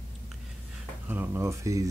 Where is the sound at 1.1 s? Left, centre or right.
Centre.